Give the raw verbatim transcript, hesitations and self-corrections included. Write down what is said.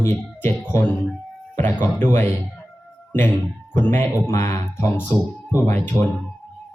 หิตเจ็ดคน ประกอบด้วย หนึ่ง. คุณแม่อบมาทองสุขผู้วายชน